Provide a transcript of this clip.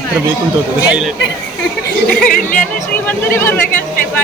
ಬೇಕು ಅಂತ ಹೋಗ್ತದೆ ಹೈಲೈಟ್. ಇಲ್ಲಿ ಎಲ್ಲ ಶ್ರೀಮಂತರೇ ಬರ್ಬೇಕಷ್ಟೇ.